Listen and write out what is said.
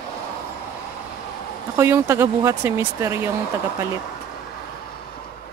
Ako yung tagabuhat, si Mister yung tagapalit.